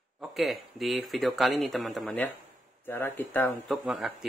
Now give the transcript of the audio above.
Oke, di video kali ini teman-teman ya, cara kita untuk mengaktifkan